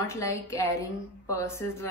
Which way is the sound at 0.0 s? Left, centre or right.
Centre.